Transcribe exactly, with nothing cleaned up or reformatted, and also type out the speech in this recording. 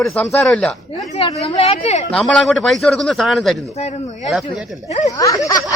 ഒരു സംസാരമില്ല. തീർച്ചയായിട്ടും നമ്മൾ ഏറ്റ് നമ്മളങ്ങോട്ട് പൈസ കൊടുക്കുന്നു, സാധനം തരുന്നു. തരുന്നു. അല്ല, ഫ്രീ ആയിട്ടല്ല.